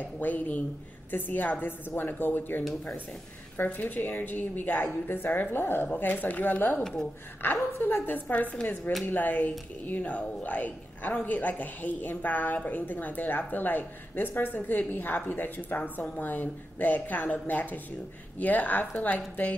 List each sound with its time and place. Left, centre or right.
0.0 s a woman's voice: left
6.8 s a woman's voice: centre
7.4 s a woman's voice: left
7.9 s a woman's voice: left